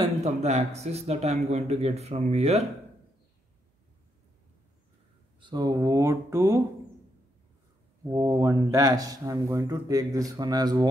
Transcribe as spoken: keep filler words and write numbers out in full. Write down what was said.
Length of the axis that I am going to get from here. So O two O one dash, I am going to take this one as.